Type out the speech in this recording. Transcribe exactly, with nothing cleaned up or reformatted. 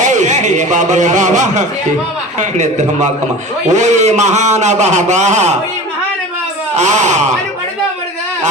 ఏ బాబా? ఏ బాబా? నిద్ర మాకమ్మ. ఓ ఈ మహానుభావా. ఆ. పడదా పడదా.